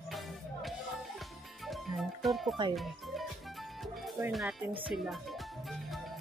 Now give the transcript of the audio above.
Ayan, tour ko kayo. Tour natin sila.